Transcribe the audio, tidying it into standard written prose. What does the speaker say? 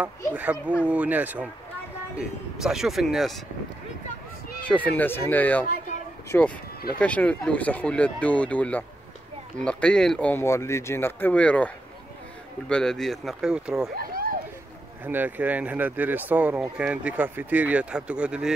ويحبوا ناسهم. بصح شوف الناس، شوف الناس هنايا، شوف ما كاش الوسخ ولا الدود ولا، منقيين الأمور، اللي يجي ينقي ويروح، والبلديه تنقي وتروح. هنا كاين هنا des restaurants، كاين des cafétérias، تحب تقعد.